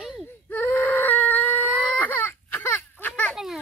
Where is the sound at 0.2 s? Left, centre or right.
Left.